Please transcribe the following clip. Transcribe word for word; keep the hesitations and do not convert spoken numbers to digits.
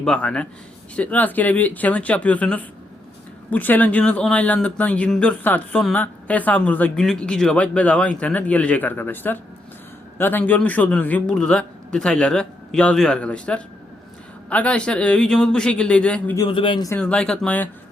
Bahane. İşte rastgele bir challenge yapıyorsunuz. Bu challenge'ınız onaylandıktan yirmi dört saat sonra hesabınıza günlük iki gigabayt bedava internet gelecek arkadaşlar. Zaten görmüş olduğunuz gibi burada da detayları yazıyor arkadaşlar. Arkadaşlar, e, videomuz bu şekildeydi. Videomuzu beğendiyseniz like atmayı,